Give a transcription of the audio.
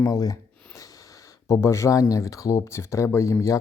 Побажання від хлопців, треба їм.